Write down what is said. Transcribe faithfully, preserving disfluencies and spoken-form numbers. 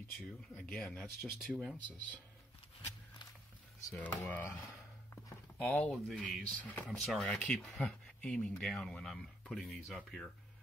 Two. Again, that's just two ounces. So uh, all of these, I'm sorry, I keep aiming down when I'm putting these up here.